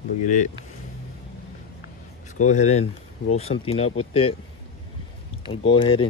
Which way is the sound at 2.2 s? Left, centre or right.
Left.